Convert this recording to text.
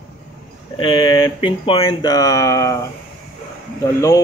And pinpoint the low